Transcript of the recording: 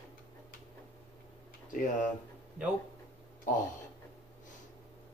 See ya. Nope. Oh.